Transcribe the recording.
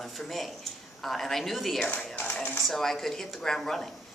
For me. And I knew the area, and so I could hit the ground running.